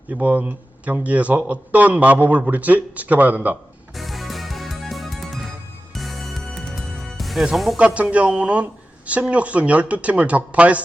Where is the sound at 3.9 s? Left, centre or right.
Centre.